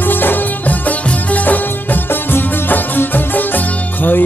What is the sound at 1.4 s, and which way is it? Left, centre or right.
Music, left.